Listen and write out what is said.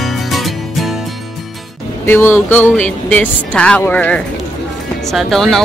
We will go in this tower. So I don't know.